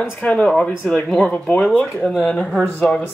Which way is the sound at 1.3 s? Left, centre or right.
Centre.